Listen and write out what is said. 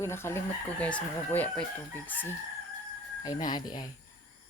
Uy, nakalimot ko, guys, murag waya pa'y tubig si. Ay naa di ay.